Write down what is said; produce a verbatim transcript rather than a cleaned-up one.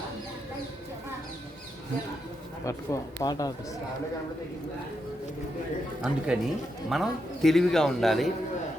పట్టుకో, పాట ఆపిస్తా. అందుకని మనం తెలివిగా ఉండాలి.